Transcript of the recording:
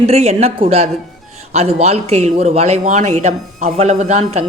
என்று எண்ணக்கூடாது. அது வாழ்க்கையில் ஒரு வளைவான இடம், அவ்வளவுதான்.